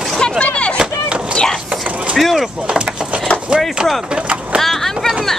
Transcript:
Catch my fish! Yes! Beautiful. Where are you from? I'm from